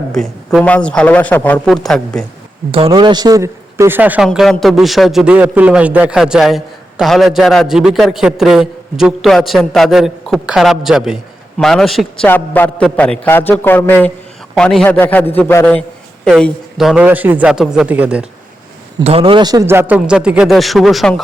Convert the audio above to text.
Romance, ভালোবাসা ভরপুর থাকবে। ধনুরাশির পেশা সংক্রান্ত বিষয় যদি এপ্রিল মাস দেখা যায়, তাহলে যারা জীবিকার ক্ষেত্রে যুক্ত আছেন তাদের খুব খারাপ যাবে। মানসিক চাপ বাড়তে পারে, কাজকর্মে অনীহা দেখা দিতে পারে এই ধনুরাশির জাতক জাতিকাদের। ধনুরাশির জাতক জাতিকাদের শুভ সংখ্যা।